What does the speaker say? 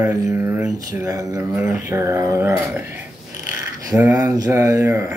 Idin oran jiray hadda mararka qaarqaar salaanta iyo.